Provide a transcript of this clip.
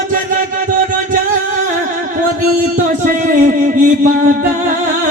রাখতো রোজা, করিত সে ইবাদত।